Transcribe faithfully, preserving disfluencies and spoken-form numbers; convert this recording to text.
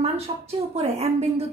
মান সবচেয়ে উপরে এম বিন্দু।